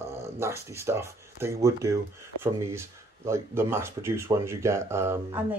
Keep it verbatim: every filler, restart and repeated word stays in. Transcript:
uh, nasty stuff that you would do from these, like the mass-produced ones you get. Um, And they